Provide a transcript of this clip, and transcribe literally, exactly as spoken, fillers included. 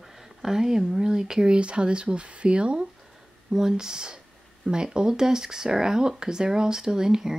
I am really curious how this will feel once my old desks are out, 'cause they're all still in here.